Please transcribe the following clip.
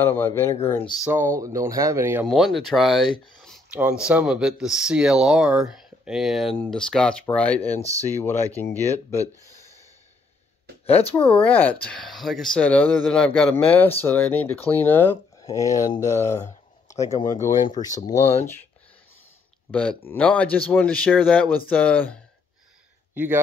Out of my vinegar and salt and don't have any. I'm wanting to try on some of it the CLR and the Scotchbrite and see what I can get, but that's where we're at. Like I said, other than I've got a mess that I need to clean up, and I think I'm going to go in for some lunch. But no, I just wanted to share that with you guys.